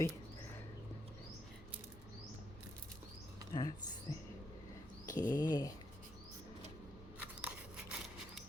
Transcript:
โอเค